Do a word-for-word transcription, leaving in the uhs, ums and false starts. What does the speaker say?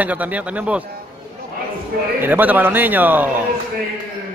También, también vos. Y respuesta para los niños.